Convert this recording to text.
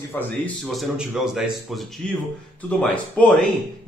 Fazer isso se você não tiver os 10 dispositivos, tudo mais. Porém,